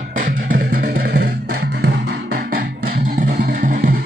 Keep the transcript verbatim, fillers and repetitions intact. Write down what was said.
(no speech)